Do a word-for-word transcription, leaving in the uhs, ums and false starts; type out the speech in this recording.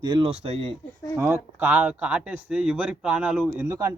తేళ్ళు వస్తాయి. కా కాటేస్తే ఎవరి ప్రాణాలు ఎందుకంటే.